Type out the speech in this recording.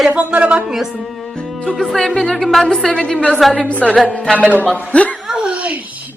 Telefonlara bakmıyorsun. Çok hızlı en belirgin ben de sevmediğim bir özelliğimi söyle. Tembel olmak.